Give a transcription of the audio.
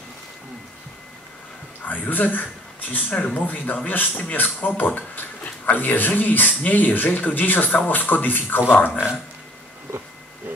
A Józek Tischner mówi, no wiesz, z tym jest kłopot, ale jeżeli istnieje, jeżeli to gdzieś zostało skodyfikowane,